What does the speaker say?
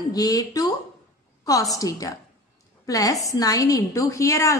A2 cos theta plus 9 into here.